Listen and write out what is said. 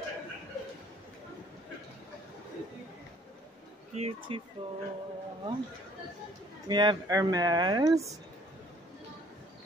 Beautiful. We have Hermes.